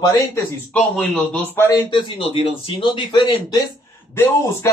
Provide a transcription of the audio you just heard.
Paréntesis. Como en los dos paréntesis nos dieron signos diferentes, debo buscar.